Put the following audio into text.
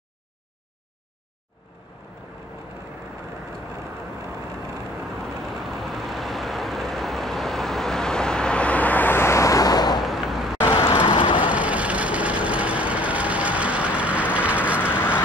(no speech)